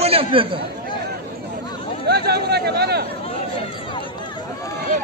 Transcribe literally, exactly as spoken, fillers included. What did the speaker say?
Bo'lyapti bu yerda.